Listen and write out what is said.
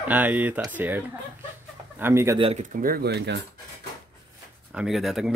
Aí, tá certo. A amiga dela aqui tá com vergonha, cara. A amiga dela tá com